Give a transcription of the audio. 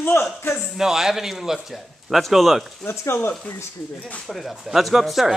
Look, because No, I haven't even looked yet. Let's go look. Let's go look for your scooter. You didn't put it up there. Let's go upstairs.